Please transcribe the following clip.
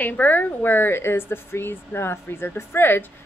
Chamber, where is the fridge.